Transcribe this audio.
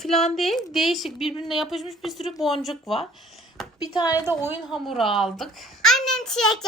Falan değil. Değişik birbirine yapışmış bir sürü boncuk var. Bir tane de oyun hamuru aldık. Annem çilek.